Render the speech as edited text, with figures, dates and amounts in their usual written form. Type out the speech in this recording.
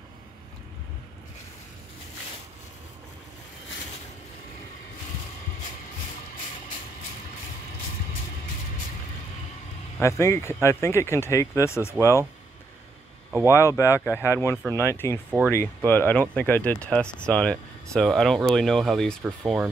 I think it can take this as well. A while back I had one from 1940, but I don't think I did tests on it, so I don't really know how these perform.